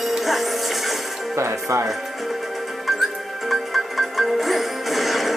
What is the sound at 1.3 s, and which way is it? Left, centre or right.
Speech, right.